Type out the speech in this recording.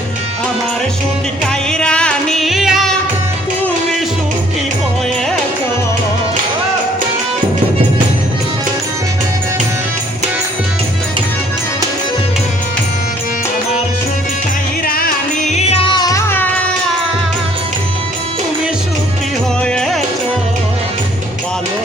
আমার সুখ কাইরা নিয়া তুমি সুখী হয়েছ। আমার সুখ কাইরা নিয়া তুমি সুখী হয়েছ। ভালো।